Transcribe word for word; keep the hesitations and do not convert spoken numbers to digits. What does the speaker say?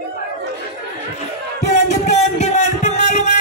Dilanjutkan dengan pengalungan.